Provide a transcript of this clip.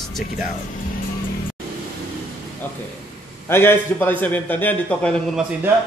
Check it out. Oke. Hai guys, jumpa lagi saya BM Tandian di Toko Helm Gunung Mas Indah.